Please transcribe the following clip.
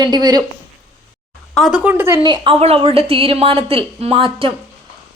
വരും. അതുകൊണ്ട് തന്നെ അവൾ അവളുടെ തീരുമാനത്തിൽ മാറ്റം.